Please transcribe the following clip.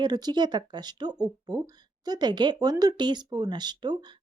ರುಚಿಗೆ ತಕ್ಕಷ್ಟು ಉಪ್ಪು, ಜೊತೆಗೆ 1 ಟೀ ಸ್ಪೂನಷ್ಟು.